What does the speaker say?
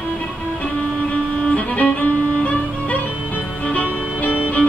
(no speech)